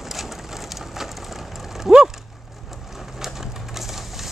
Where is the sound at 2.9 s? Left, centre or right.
Centre.